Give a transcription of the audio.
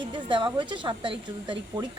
নির্দেশ দেওয়া হয়েছে। 7 তারিখ 14 তারিখ পরীক্ষা।